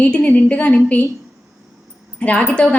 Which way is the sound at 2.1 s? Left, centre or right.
Centre.